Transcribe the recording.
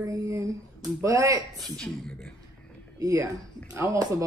In, but she cheating today. Yeah, I want some.